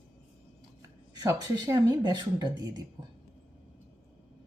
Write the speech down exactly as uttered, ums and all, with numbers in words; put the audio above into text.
সবশেষে আমি বেসনটা দিয়ে দিব।